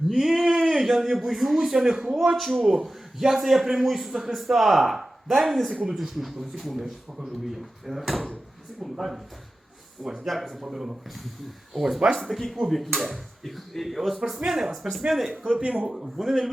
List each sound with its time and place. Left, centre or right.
0.1 s a sound: centre
0.6 s a man's voice: centre
2.3 s a man's voice: centre
10.0 s speech: centre
10.6 s a man's voice: centre
11.9 s speech: right
12.3 s speech: centre
14.3 s a man's voice: centre
14.7 s speech: centre
15.4 s speech: right
15.9 s a man's voice: centre